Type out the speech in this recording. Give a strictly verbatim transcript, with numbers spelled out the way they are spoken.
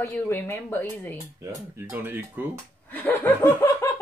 You remember easy. Yeah, you gonna eat cua?